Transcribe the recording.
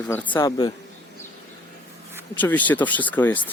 Warcaby. Oczywiście to wszystko jest